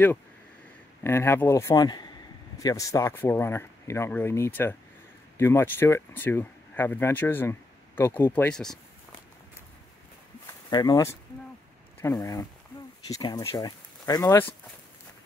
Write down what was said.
Do and have a little fun. If you have a stock 4Runner, you don't really need to do much to it to have adventures and go cool places. Right, Melissa? No. Turn around. No. She's camera shy. Right, Melissa?